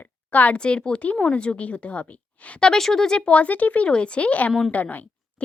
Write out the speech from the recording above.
কার্যের প্রতি মনোযোগী হতে হবে। তবে শুধু যে পজিটিভই রয়েছে এমনটা নয়।